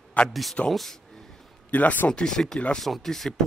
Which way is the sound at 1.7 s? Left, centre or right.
Left.